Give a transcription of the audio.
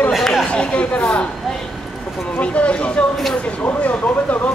からそこのそしたら以上になるけど5分よ、5分と5。